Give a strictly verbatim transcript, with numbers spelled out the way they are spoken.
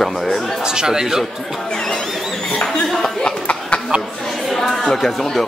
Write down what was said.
Père Noël. Ce chandail-là. Déjà tout. L'occasion de